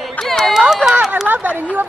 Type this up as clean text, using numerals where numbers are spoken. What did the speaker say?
I love that. I love that. And you have